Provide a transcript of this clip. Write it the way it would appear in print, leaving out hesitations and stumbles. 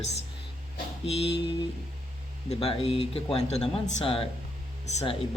'Di ba, ikikwento naman sa iba.